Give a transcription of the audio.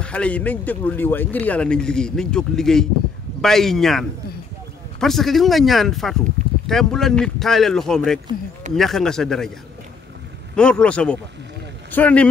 Xale yi nañ déglu lii, waaye ngir Yàlla nañ liggéey, nañ jóg liggéey, bàyyi ñaan. Parce que gis nga ñaan, Fatou, tey bu la nit taalee loxoom rek, ñàkk nga sa daraja, moomatuloo sa boppa soo ni.